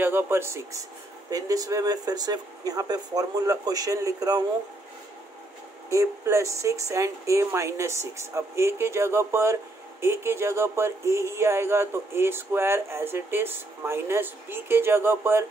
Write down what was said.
जगह पर 6। तो in this way मैं फिर से यहाँ पे फॉर्मूला क्वेश्चन लिख रहा हूँ, a plus 6 and a minus 6। अब a के जगह पर a ही आएगा, तो a square as it is minus b के जगह पर।